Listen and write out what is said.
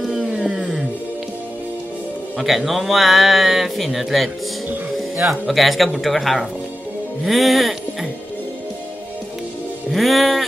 Ok, nå må jeg finne ut litt. Ja. Ok, jeg skal bortover her i hvert fall.